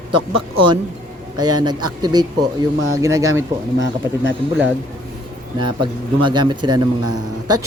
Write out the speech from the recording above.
Talkback on, kaya nag-activate po yung mga ginagamit po ng mga kapatid natin bulag na pag gumagamit sila ng mga touch.